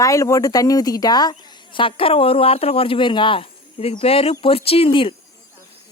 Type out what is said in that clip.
Coil போட்டு தண்ணி ஊற்றிக்கிட்டா சர்க்கரை ஒரு வாரத்தில் குறைச்சி போயிருங்க. இதுக்கு பேர் பொற்சீந்தில்.